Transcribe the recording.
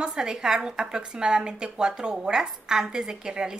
Vamos a dejar aproximadamente 4 horas antes de que realice.